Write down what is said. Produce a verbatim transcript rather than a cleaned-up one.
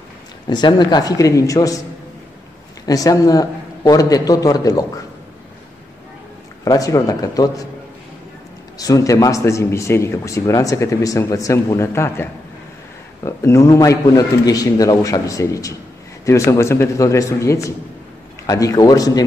Înseamnă că a fi credincios înseamnă ori de tot, ori deloc. Fraților, dacă tot suntem astăzi în biserică, cu siguranță că trebuie să învățăm bunătatea. Nu numai până când ieșim de la ușa bisericii. Trebuie să învățăm pentru tot restul vieții. Adică ori suntem